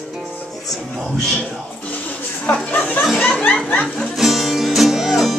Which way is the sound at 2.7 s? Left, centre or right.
Left.